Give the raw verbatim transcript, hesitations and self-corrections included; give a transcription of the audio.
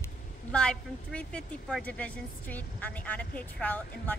Live from three fifty-four Division Street on the Ahnapee Trail in Lucky.